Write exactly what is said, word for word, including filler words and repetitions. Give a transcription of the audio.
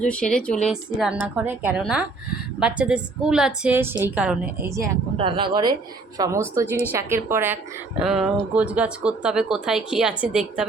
সেরে চলে এসেছি রান্নাঘরে, কেননা বাচ্চাদের স্কুল আছে সেই কারণে। এই যে এখন রান্নাঘরে সমস্ত জিনিস একের পর এক গোছগাছ করতে হবে, কোথায় কী আছে দেখতে হবে।